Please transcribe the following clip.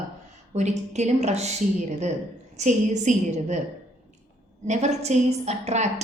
ഒരിക്കലും റഷ് ചെയ്യരുത്, ചേസ് ചെയ്യരുത്. Never chase, attract.